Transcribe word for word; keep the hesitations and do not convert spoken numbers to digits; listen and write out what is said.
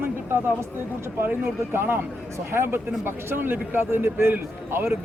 കിട്ടാത്ത അവസ്ഥയെക്കുറിച്ച് പറയുന്നിടത്ത് കാണാം, സ്വഹാബത്തിന് ഭക്ഷണം ലഭിക്കാത്തതിന്റെ പേരിൽ അവർ.